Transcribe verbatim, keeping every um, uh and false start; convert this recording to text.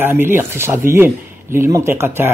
عاملين اقتصاديين للمنطقة تاع.